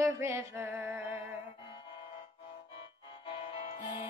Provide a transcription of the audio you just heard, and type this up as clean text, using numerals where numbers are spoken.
River.